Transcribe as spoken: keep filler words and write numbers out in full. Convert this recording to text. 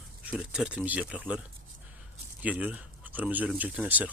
Şöyle tertemiz yapraklar geliyor. Kırmızı örümcekten eser.